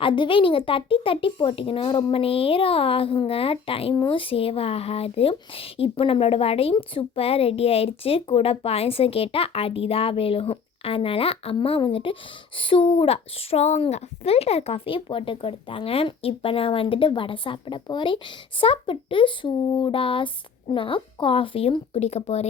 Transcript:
அதுவே நீங்கள் தட்டி தட்டி போட்டிங்கன்னா ரொம்ப நேரம் ஆகுங்க, டைமும் சேவ் ஆகாது. இப்போ நம்மளோட வடையும் சூப்பராக ரெடி ஆயிடுச்சு. கூட பாயசம் கேட்டால் அடிதான் விழுகும். அதனால் அம்மா வந்துட்டு சூடாக ஸ்ட்ராங்காக ஃபில்டர் காஃபியை போட்டு கொடுத்தாங்க. இப்போ நான் வந்துட்டு வடை சாப்பிட போகிறேன். சாப்பிட்டு சூடாக நான் காஃபியும் குடிக்க போகிறேன்.